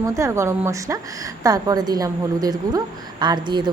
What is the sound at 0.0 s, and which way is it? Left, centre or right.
A woman's voice, centre.